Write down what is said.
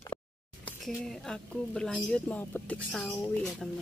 Oke, aku berlanjut mau petik sawi ya teman-teman.